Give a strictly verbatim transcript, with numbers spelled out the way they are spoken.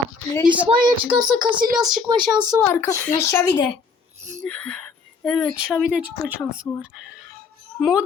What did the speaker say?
İspanya çıkarsa Casillas çıkma şansı var. Ka- Ya Xavi de. Evet, Xavi de çıkma şansı var. Mod.